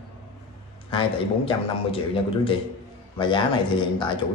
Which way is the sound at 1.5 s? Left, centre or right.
Centre.